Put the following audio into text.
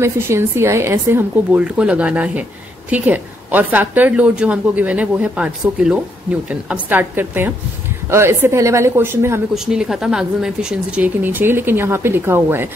Efficiency आए ऐसे हमको बोल्ट को लगाना है, ठीक है। और फैक्टर्ड लोड जो हमको गिवन है वो है 500 किलो न्यूटन। अब स्टार्ट करते हैं। इससे पहले वाले क्वेश्चन में हमें कुछ नहीं लिखा था मैक्सिमम एफिशिएंसी चाहिए कि नहीं चाहिए, लेकिन यहाँ पे लिखा हुआ है।